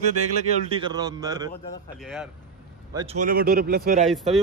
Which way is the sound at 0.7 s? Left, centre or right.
Centre.